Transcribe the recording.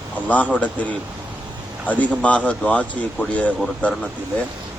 அல்லாஹ்விடத்தில் அதிகமாக துஆ செய்யக்கூடிய ஒரு தருணத்திலே.